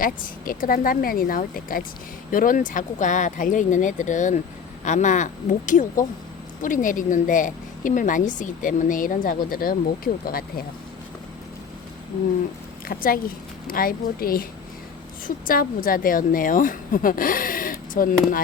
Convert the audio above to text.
까지 깨끗한 단면이 나올 때까지. 요런 자구가 달려있는 애들은 아마 못 키우고 뿌리 내리는데 힘을 많이 쓰기 때문에 이런 자구들은 못 키울 것 같아요. 갑자기 아이보리 숫자 부자 되었네요. 전.